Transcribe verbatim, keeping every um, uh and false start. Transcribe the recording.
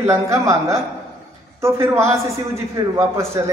लंका मांगा, तो फिर वहां से शिव जी फिर वापस चले।